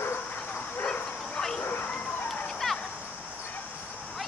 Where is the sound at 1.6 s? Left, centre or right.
Left.